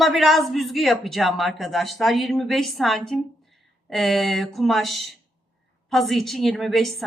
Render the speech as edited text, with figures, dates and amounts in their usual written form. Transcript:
Biraz büzgü yapacağım arkadaşlar. 25 santim kumaş pazı için 25